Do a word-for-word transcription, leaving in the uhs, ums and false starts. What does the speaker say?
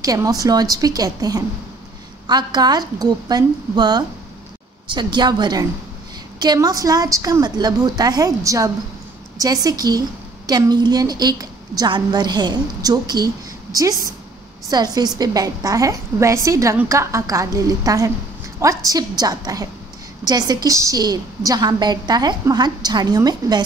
Camouflage भी कहते हैं। आकार गोपन व छद्मावरण। कैमोफ्लेज का मतलब होता है जब, जैसे कि कैमिलियन एक जानवर है जो कि जिस सरफेस पे बैठता है वैसे रंग का आकार ले लेता है और छिप जाता है। जैसे कि शेर जहाँ बैठता है वहाँ झाड़ियों में वैसे।